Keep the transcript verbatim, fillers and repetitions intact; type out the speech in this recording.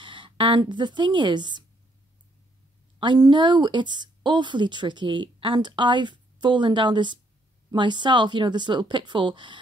And the thing is, I know it's awfully tricky, and I've fallen down this myself, you know, this little pitfall.